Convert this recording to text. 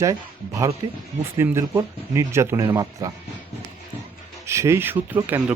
যায় ভারতে মুসলিমদের উপর নির্যাতনের মাত্রা। সেই সূত্র কেন্দ্র।